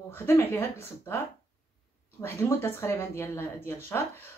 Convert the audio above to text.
وخدم عليها، جلس في الدار واحد المدة تقريبا ديال شهر.